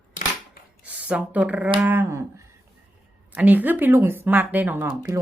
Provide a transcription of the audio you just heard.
สองตัวล่าง อันนี้คือพี่ลุงมักได้น้องๆพี่ลุง